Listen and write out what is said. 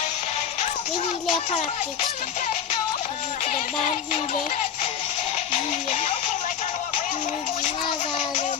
Ve hile yaparak geçtim. Tabii ki de ben hileciyim. Hileci.